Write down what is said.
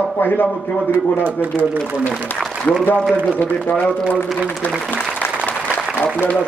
पहिला मुख्यमंत्री कोण असेल? देवेंद्र फडणवीस. जोरदार त्यांच्यासाठी टाळ्या वाजले पाहिजे मुख्यमंत्री. आपल्याला.